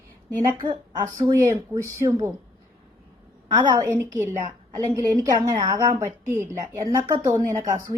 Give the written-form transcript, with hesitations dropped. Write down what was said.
നിനക്ക് അസൂയയും കുശുമ്പും, അതാ എനിക്കില്ല, അല്ലെങ്കിൽ എനിക്ക് അങ്ങനെ ആകാൻ പറ്റിയില്ല എന്നൊക്കെ തോന്നി നിനക്ക് അസൂയ.